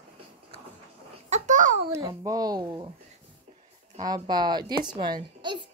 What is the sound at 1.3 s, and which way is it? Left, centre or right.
Babbling, right.